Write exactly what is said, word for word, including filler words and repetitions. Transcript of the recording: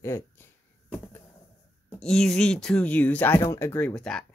It, easy to use. I don't agree with that.